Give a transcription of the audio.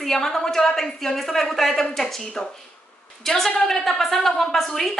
Llamando mucho la atención, eso me gusta de este muchachito. Yo no sé qué es lo que le está pasando a Juanpa Zurita.